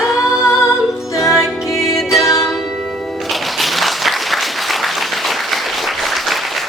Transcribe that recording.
Таки дам.